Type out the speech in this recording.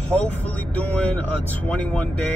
Hopefully doing a 21-day.